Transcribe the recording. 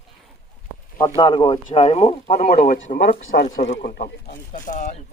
14వ అధ్యాయము 13వ వచనం మరొకసారి చదువుకుంటాం. అంతటా.